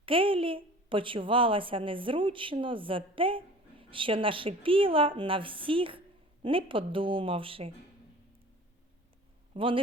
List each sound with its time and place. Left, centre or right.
0.0 s a woman's voice: right
9.6 s a woman's voice: right